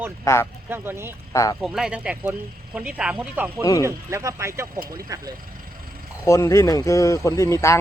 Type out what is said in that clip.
ครับ เครื่องตัวนี้ ครับ ผมไล่ตั้งแต่คนที่สามคนที่สองคนที่หนึ่งแล้วก็ไปเจ้าของบริษัทเลย คนที่หนึ่งคือคนที่มีตัง